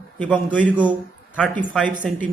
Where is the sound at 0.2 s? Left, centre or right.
Centre.